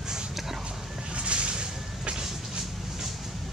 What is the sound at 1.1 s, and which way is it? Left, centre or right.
Vehicle, right.